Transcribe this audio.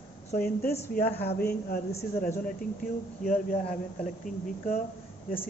So in this we are having this is a resonating tube. Here we are having a collecting beaker. This